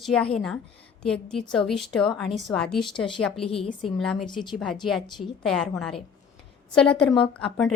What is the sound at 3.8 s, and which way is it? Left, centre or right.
A woman's voice, centre.